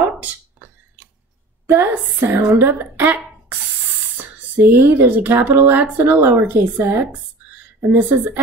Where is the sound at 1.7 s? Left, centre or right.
Right.